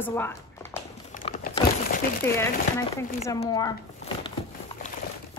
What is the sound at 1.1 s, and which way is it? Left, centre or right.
Crumpling, left.